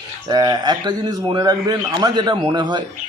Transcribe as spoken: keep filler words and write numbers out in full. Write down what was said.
আহ, একটা জিনিস মনে রাখবেন, আমার যেটা মনে হয়।